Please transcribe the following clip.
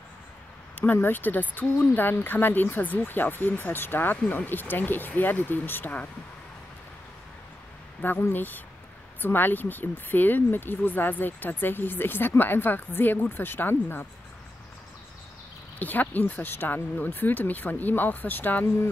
Man möchte das tun, dann kann man den Versuch ja auf jeden Fall starten und ich denke, ich werde den starten. Warum nicht? Zumal ich mich im Film mit Ivo Sasek tatsächlich, ich sag mal einfach, sehr gut verstanden habe. Ich habe ihn verstanden und fühlte mich von ihm auch verstanden.